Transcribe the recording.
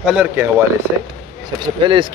Colour के हवाले से सबसे पहले।